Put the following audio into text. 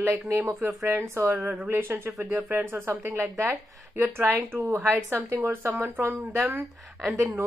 Like name of your friends or relationship with your friends or something like that. You're trying to hide something or someone from them and they know.